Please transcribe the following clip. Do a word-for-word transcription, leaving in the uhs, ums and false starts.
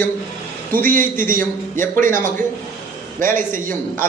துதியை திதியும் எப்படி நமக்கு வேலை செய்யும்?